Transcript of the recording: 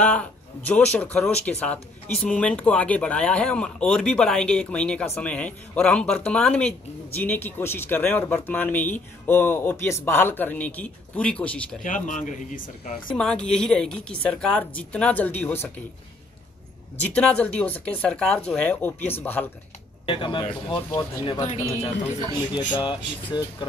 जोश और खरोश के साथ इस मूवमेंट को आगे बढ़ाया है। हम और भी बढ़ाएंगे, एक महीने का समय है और हम वर्तमान में जीने की कोशिश कर रहे हैं और वर्तमान में ही ओपीएस बहाल करने की पूरी कोशिश करें। क्या मांग रहेगी सरकार से? मांग यही रहेगी कि सरकार जितना जल्दी हो सके सरकार जो है ओपीएस बहाल करे। मीडिया का मैं बहुत बहुत धन्यवाद करना चाहता हूँ, क्योंकि मीडिया का इस।